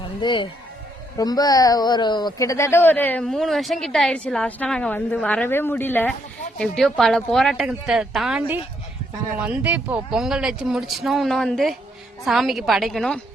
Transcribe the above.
வந்து ரொம்ப ஒரு கிட்டத்தட்ட ஒரு 3 வருஷம் கிட்ட ஆயிடுச்சு. லாஸ்டா நாங்க வந்து வரவே முடியல. எப்படியோ பல போராட்டத்தை தாண்டி நாங்க வந்து இப்போ பொங்கல் வச்சு முடிச்சிட்டோம். இன்னும் வந்து சாமிக்கு படைக்கணும்.